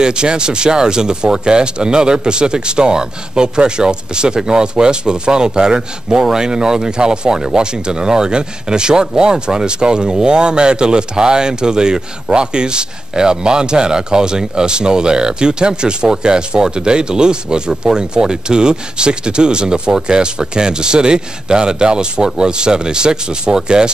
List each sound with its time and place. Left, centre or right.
0.0 s speech: right